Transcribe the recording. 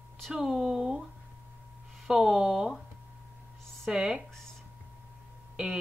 2, 4, 6,